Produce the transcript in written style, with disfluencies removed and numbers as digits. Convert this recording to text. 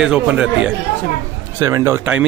Days open रहती है? 7 days. Timing.